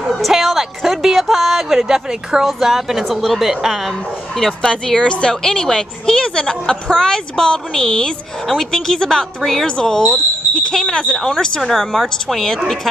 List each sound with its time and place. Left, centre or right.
0.3 s a woman's voice: centre
4.6 s speech: centre